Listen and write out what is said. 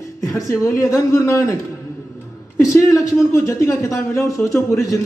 प्यार से बोलिए धन गुरु नानक। इसीलिए लक्ष्मण को जति का खिताब मिला। और सोचो पूरी जिंदगी।